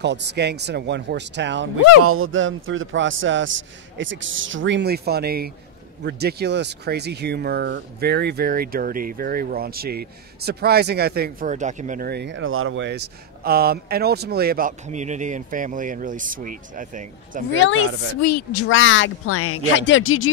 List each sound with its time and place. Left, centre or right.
0.0 s a man's voice: right
2.0 s a man's voice: right
17.6 s speech: left
18.2 s speech: left